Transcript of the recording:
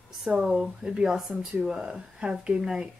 So it'd be awesome to have game night.